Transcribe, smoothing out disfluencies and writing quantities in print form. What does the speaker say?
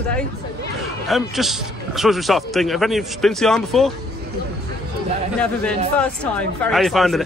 Today? Just, I suppose we start thinking, have any of you been to the island before? No, never been. First time. Very How are you finding it?